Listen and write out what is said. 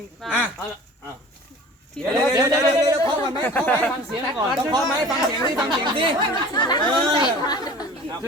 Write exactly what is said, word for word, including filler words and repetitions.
อ่ะ เอาละอ่ะ เดี๋ยวเดี๋ยวเดี๋ยวเดี๋ยวเดี๋ยวเคาะก่อนไหมเคาะไหม ฟังเสียงก่อน ต้องเคาะไหมฟังเสียงสิฟังเสียงสิเออ